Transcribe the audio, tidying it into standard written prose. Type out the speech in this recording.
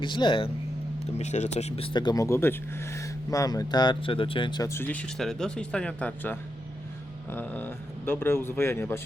Źle. To myślę, że coś by z tego mogło być. Mamy tarczę do cięcia 34, dosyć tania tarcza. Dobre uzwojenie właśnie.